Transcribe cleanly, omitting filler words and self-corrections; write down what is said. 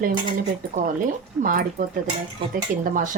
ఫ్లేమ్లోనే పెట్టుకోవాలి, మాడిపోతుంది లేకపోతే కింద.